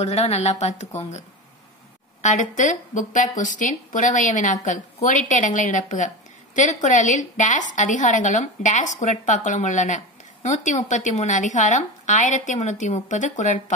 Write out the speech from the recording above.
ஒரு தடவை நல்லா பார்த்துக்கோங்க. அடுத்து book back question, புறவய வினாக்கள். கோடிட்ட இடங்களை நிரப்புக. திருக்குறளில் டேஸ் அதிகாரங்களும் டேஸ் குறட்பாக்களும் உள்ளன. 133 அதிகாரம், 1330 குறட்பா.